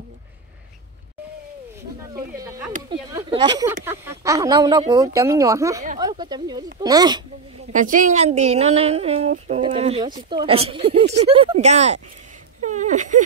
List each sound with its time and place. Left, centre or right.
2.1 s a woman's voice: centre
7.7 s a woman's voice: right
12.6 s a sound: centre